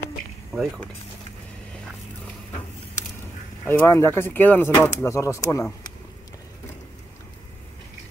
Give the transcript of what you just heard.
Ay, híjole. Ahí van, ya casi quedan los elotes, la zorrascona.